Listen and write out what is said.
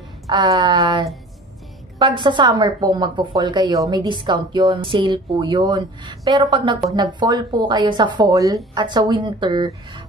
Pag sa summer po magpo-fall kayo, may discount yon, sale po yon. Pero pag nag-fall po kayo sa fall at sa winter,